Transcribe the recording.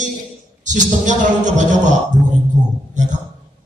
Sistemnya terlalu coba-coba, Bu Eko, ya kan?